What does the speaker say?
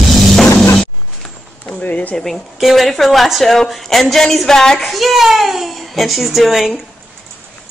I'm videotaping. Getting ready for the last show, and Jenny's back. Yay! And she's doing.